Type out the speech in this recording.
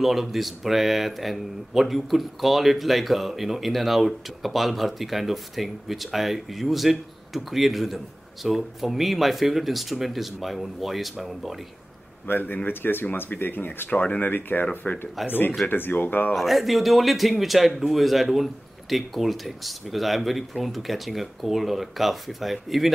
Lot of this breath and what you could call it like a, in and out Kapalbhati kind of thing, which I use it to create rhythm. So for me, my favorite instrument is my own voice, my own body. Well, in which case you must be taking extraordinary care of it. I don't. Secret is yoga? Or... The only thing which I do is I don't take cold things because I am very prone to catching a cold or a cough. If I even